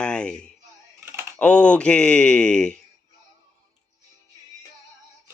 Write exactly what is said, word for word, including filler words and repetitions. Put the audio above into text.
โอเค